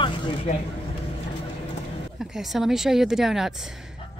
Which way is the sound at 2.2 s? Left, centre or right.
Centre.